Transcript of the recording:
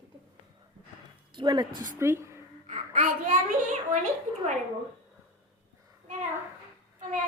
কি বানাচ্ছিস তুই? আজকে আমি অনেক কিছু বানাবো। দাঁড়াও, আমি।